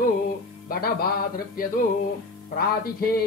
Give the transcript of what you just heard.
बडबा तृप्यतु। प्रातिथे।